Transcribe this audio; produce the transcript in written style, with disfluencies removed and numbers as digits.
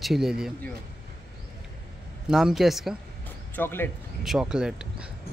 अच्छी ले लिए। नाम क्या है इसका? चॉकलेट। चॉकलेट।